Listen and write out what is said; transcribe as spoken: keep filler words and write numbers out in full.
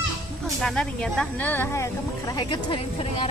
Mukhang gana ringya ta hno hai ka makhra hai ka thoreng thoreng.